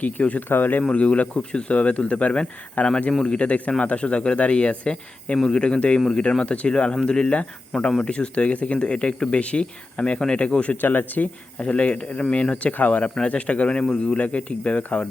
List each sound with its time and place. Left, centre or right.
0.0 s speech: left
0.4 s speech: left
0.9 s speech: left
2.8 s speech: left
3.1 s speech: centre
10.8 s speech: left
11.6 s speech: left